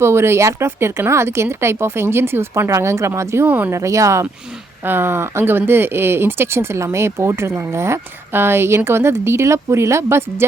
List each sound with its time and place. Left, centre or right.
0.0 s speech: right
3.4 s speech: right
3.7 s speech: right
4.8 s speech: right